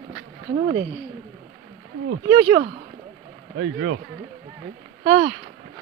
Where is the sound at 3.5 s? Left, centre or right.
Right.